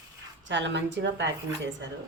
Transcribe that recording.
చాలా మంచిగా ప్యాకింగ్ చేశారు.